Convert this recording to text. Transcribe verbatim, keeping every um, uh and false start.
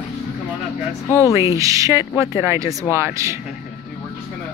Come on up, guys. Holy shit, what did I just watch? Dude, we're just gonna.